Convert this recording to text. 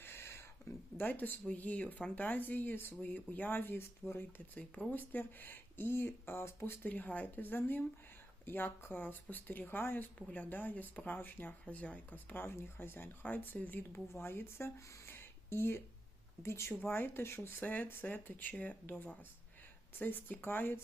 Дайте своїй фантазії, своїй уяві створити цей простір і спостерігайте за ним, як спостерігає, споглядає справжня хазяйка, справжній хазяїн. Хай це відбувається, і відчувайте, що все це тече до вас. Це стікається.